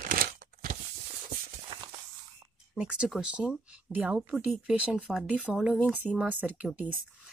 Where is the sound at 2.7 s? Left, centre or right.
Centre.